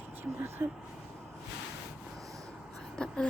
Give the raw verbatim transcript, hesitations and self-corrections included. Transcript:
เข็มนะครับ ตัดอะไร